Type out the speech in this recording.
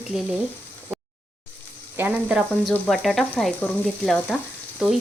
घेतलेले. त्यानंतर आपण जो बटाटा फ्राय करून घेतला होता तो.